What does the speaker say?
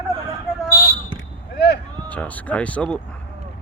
자, 스카이 서브.